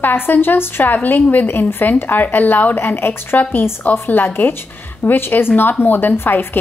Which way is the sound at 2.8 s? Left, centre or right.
Left.